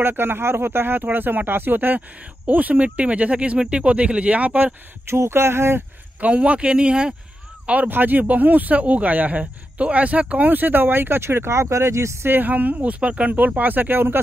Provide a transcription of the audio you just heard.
थोड़ा कन्हार होता है, थोड़ा सा मटासी होता है, उस मिट्टी में, जैसा कि इस मिट्टी को देख लीजिए, यहाँ पर चूका है, कौवा केनी है और भाजी बहुत सा उग आया है। तो ऐसा कौन से दवाई का छिड़काव करें जिससे हम उस पर कंट्रोल पा सके और उनका